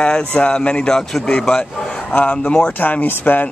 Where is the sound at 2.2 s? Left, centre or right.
Left.